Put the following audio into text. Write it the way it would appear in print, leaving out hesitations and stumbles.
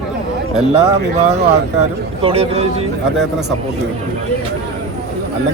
എല്ലാ വിഭാഗം ആൾക്കാരും അദ്ദേഹത്തിനെ സപ്പോർട്ട് ചെയ്തിട്ടുണ്ട്. അല്ലെങ്കിൽ.